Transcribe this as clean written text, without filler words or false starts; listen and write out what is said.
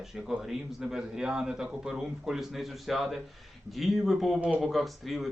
Яко грім з небес гряне, тако Перун в колісницю сяде, діви по обох боках стріли.